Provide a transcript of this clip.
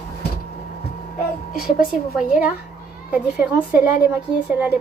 Je sais pas si vous voyez là la différence, celle-là elle est maquillée, celle-là elle est